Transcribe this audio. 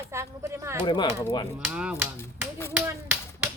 ซักหนูบ่ได้มา บ่ได้มาครับเมื่อวาน มาวัน หนูอยู่เฮือนหมด